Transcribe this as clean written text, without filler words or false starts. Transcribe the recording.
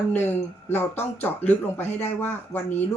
หนึ่งเราต้องเจาะลึกลงไปให้ได้ว่าวันนี้ลูก